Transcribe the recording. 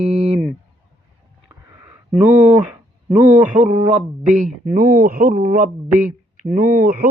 নূহ, নূহুর রব্বি, নূহুর রব্বি, নূহুর।